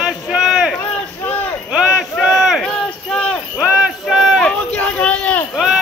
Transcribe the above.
っしゃい。わっしゃい。わっしゃい。わっしゃい。